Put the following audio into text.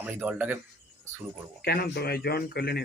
আমরা এই দলটাকে শুরু করব। কেন জয়েন করলেন?